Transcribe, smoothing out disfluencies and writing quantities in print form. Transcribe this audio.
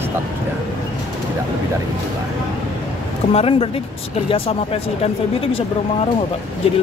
Statusnya tidak lebih dari itulah. Kemarin berarti kerja sama PSSI KNVB itu bisa berpengaruh nggak, Pak? Jadi